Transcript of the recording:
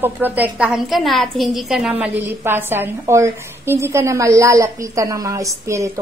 Poprotektahan ka na at hindi ka na malilipasan or hindi ka na malalapitan ng mga espiritu.